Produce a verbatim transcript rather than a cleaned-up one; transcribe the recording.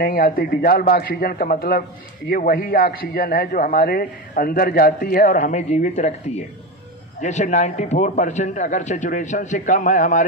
नहीं आती। Dissolve oxygen का मतलब ये वही ऑक्सीजन है जो हमारे अंदर जाती है और हमें जीवित रखती है। जैसे चौरानवे परसेंट अगर सेचुरेशन से कम है हमारे।